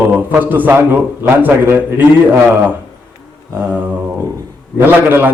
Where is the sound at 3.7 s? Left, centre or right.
Right.